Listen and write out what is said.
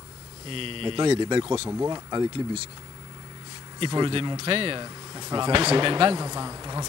Et maintenant, il y a des belles crosses en bois avec les busques. Et pour le démontrer, il va falloir mettre une belle balle dans un.